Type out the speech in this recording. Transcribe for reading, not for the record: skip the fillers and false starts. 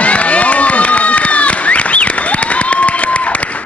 Favor.